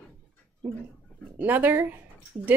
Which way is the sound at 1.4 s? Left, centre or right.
Right.